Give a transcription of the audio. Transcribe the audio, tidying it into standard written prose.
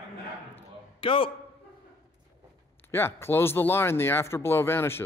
Go! Yeah, close the line, the afterblow vanishes.